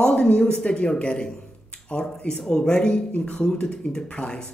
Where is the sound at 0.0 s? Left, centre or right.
Centre.